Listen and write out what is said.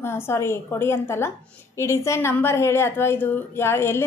ಸಾರಿ ಕೊಡಿ ಅಂತಲ್ಲ, ಈ ಡಿಸೈನ್ ನಂಬರ್ ಹೇಳಿ ಅಥವಾ ಇದು ಎಲ್ಲಿ.